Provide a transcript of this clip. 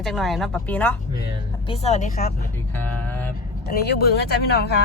จักหน่อยเนาะปะปีเนาะ แม่น ปะปีสวัสดีครับ สวัสดีครับ อันนี้อยู่บึงนะจ๊ะพี่น้องค่ะ